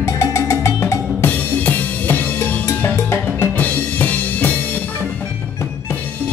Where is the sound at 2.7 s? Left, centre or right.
Left.